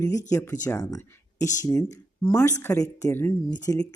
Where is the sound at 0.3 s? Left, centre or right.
Centre.